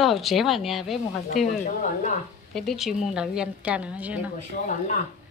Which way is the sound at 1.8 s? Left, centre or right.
Left.